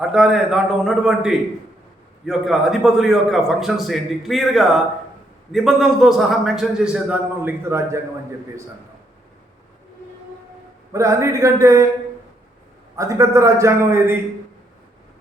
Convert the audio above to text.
అట్లానే దాంట్లో ఉన్నటువంటి ఈ యొక్క అధిపతుల యొక్క ఫంక్షన్స్ ఏంటి, క్లియర్గా నిబంధనలతో సహా మెన్షన్ చేసే దాన్ని మనం లిఖిత రాజ్యాంగం అని చెప్పేసి అంటాం. మరి అన్నిటికంటే అతిపెద్ద రాజ్యాంగం ఏది?